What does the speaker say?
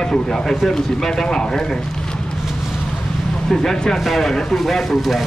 薯条，哎，这毋是麦当劳彼呢，这是咱正台湾的地瓜薯条。